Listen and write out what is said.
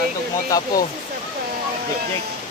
Untuk Motapo. Jek.